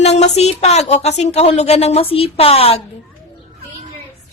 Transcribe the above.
Ng masipag o kasing kahulugan ng masipag.